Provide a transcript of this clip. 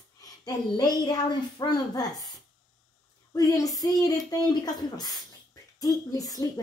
that laid out in front of us. We didn't see anything because we were asleep, deeply asleep.